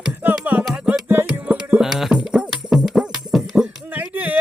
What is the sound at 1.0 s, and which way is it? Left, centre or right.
Music, right.